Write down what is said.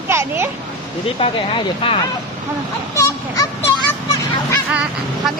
แกะดิ เดี๋ยวที่ป้าแกะให้เดี๋ยวขาด อ่ะทำ